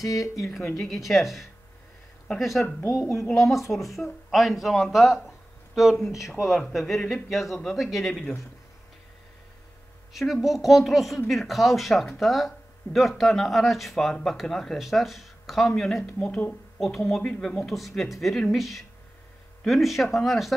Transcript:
İlk önce geçer? Arkadaşlar bu uygulama sorusu aynı zamanda dördüncü şık olarak da verilip yazılıda da gelebiliyor. Şimdi bu kontrolsüz bir kavşakta 4 tane araç var. Bakın arkadaşlar, kamyonet, otomobil ve motosiklet verilmiş. Dönüş yapan araçlar